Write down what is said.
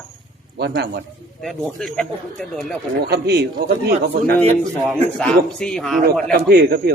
วันมากหมด แต่โดนแล้ว แต่โดนแล้ว โอ้ คัมภีร์ โอ้ คัมภีร์ของเพิ่น หนึ่ง สอง สาม สี่ ห้า งวดแล้ว คัมภีร์ คัมภีร์